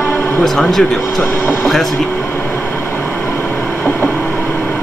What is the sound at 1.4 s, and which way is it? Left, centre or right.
Speech, left.